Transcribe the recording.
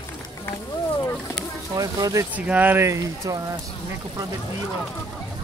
Ovaj prodaje cigare i to, znaš, neko prodaje pivo.